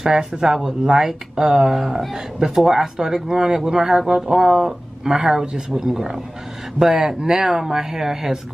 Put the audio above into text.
Fast as I would like. Before I started growing it with my hair growth oil, my hair just wouldn't grow. But now my hair has